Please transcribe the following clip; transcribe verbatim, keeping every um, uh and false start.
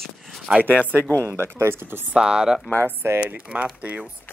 Aí tem a segunda, que tá escrito Sara, Marcele, Matheus.